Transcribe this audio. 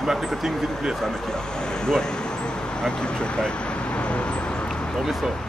That little things in place and make it happen alone and keep track of it. So me so.